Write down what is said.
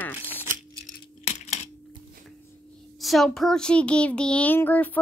So Percy gave the angry